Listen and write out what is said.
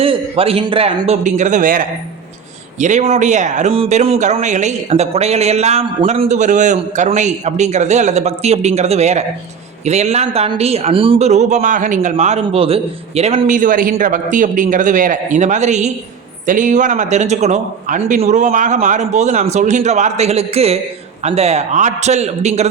வருகின்ற அன்பு அப்படிங்கிறது வேற. இறைவனுடைய அரும்பெரும் கருணைகளை, அந்த கொடைகளையெல்லாம் உணர்ந்து வருவ கருணை அப்படிங்கிறது அல்லது பக்தி அப்படிங்கிறது வேற. இதையெல்லாம் தாண்டி அன்பு ரூபமாக நீங்கள் மாறும்போது இறைவன் மீது வருகின்ற பக்தி அப்படிங்கிறது வேற. இந்த மாதிரி தெளிவாக நம்ம தெரிஞ்சுக்கணும். அன்பின் உருவமாக மாறும்போது நாம் சொல்கின்ற வார்த்தைகளுக்கு அந்த ஆற்றல் அப்படிங்கிறது.